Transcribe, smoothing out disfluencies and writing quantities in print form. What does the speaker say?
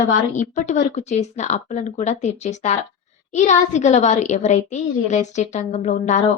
వారు ఇప్పటి వరకు చేసిన అప్పులను కూడా తీర్చేస్తారు. ఈ రాశి గల వారు ఎవరైతే రియల్ ఎస్టేట్ రంగంలో ఉన్నారో.